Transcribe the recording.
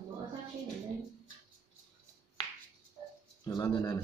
Mở sát cái mình lên. Rồi lên trên đây nè.